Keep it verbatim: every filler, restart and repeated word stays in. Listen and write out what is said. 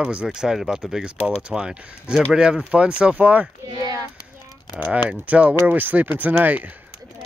I was excited about the biggest ball of twine. Is everybody having fun so far? Yeah. All right, and tell, where are we sleeping tonight?